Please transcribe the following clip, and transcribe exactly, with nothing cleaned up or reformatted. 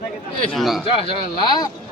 না। লাভ।